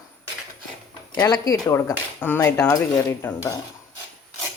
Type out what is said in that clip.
ഇളക്കിയിട്ട് കൊടുക്കാം. നന്നായിട്ട് ആവി കയറിയിട്ടുണ്ട്.